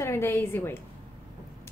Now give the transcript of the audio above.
The easy way.